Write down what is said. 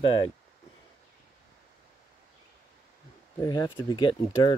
Bag. They have to be getting dirt.